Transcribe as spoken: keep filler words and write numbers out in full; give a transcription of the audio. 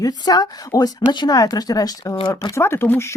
Ось починають врешті-решт е, працювати, тому що.